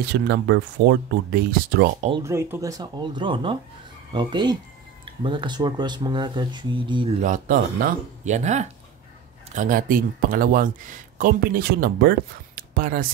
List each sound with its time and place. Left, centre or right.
0.0 s speech: right
2.0 s speech: centre
7.2 s speech: right
12.5 s a sound: right